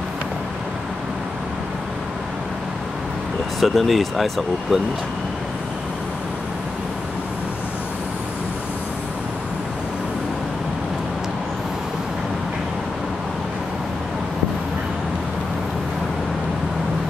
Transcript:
Yeah, suddenly his eyes are opened.